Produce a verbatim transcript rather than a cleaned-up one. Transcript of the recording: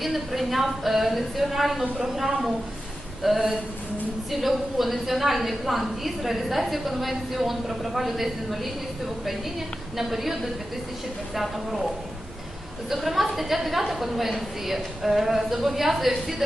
Прийняв е, національну програму е, цільову, національний план дій з реалізації Конвенції О О Н про права людей з інвалідністю в Україні на період до дві тисячі двадцятого року. Зокрема, стаття дев'ята Конвенції е, зобов'язує всі